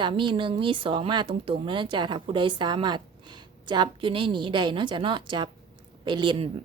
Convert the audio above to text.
มี1มี2มาตรงๆเลยนะจ้ะถ้าผู้ใดสามารถ จับอยู่ในนี้ได้เนาะจ้ะเนาะจับไปเรียน